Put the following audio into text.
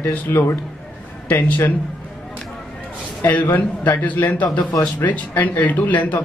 Is load, tension, L1, that is length of the first bridge, and L2, length of